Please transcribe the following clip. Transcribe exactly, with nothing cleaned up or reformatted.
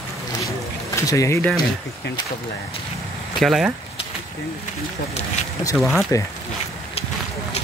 अच्छा यही डैम है। सब लाया। क्या लाया? सब लाया। अच्छा वहाँ पे।